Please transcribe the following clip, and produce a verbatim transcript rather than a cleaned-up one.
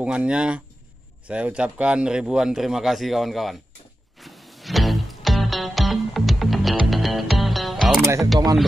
Dukungannya saya ucapkan ribuan terima kasih kawan-kawan. Kau meleset komando.